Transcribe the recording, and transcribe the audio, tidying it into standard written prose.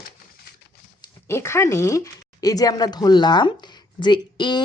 এখানে এই যে আমরা ধরলাম যে এ।